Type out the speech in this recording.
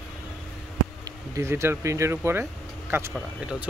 Digital প্রিন্টের উপরে কাজ করা। এটা হচ্ছে।